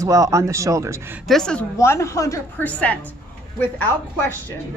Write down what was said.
Well on the shoulders. This is 100% without question.